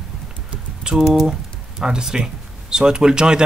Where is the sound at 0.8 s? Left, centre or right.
Centre.